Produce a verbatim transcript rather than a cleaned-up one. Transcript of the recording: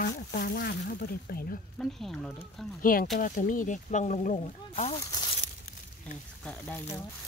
ปลาล่าเฮาบ่ได้ไปเนาะ มันแห้งแล้วเด้ทั้งนั้น แห้งแต่ว่าก็มีเด้วังลงๆ อ๋อเออก็ได้อยู่